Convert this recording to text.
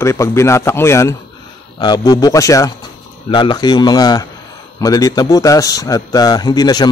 Pag binatak mo yan, bubuka siya, lalaki yung mga maliliit na butas at hindi na siya.